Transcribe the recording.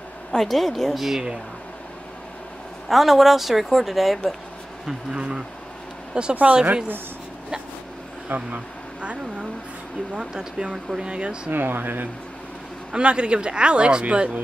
I did, yes. Yeah. I don't know what else to record today, but this will probably be the... No. I don't know. I don't know if you want that to be on recording, I guess. What? I'm not going to give it to Alex, but...